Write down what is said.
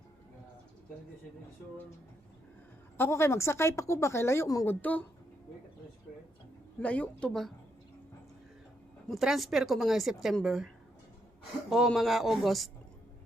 Ako kay magsakay pa ko ba kay layo man gud to. Layo to ba? Mo transfer ko mga September o mga August.